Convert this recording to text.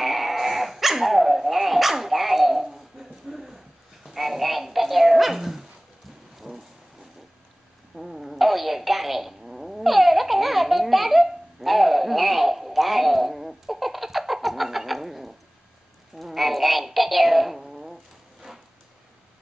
Oh, nice doggy. I'm gonna get you. Oh, you got me. Hey, look at that, big doggy. Oh, nice doggy. I'm gonna get you.